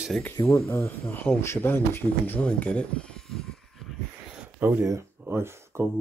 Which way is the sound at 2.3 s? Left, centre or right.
Left.